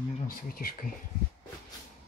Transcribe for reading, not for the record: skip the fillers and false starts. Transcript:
С вытяжкой.